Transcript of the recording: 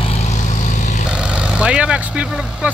भाई अब XP plus.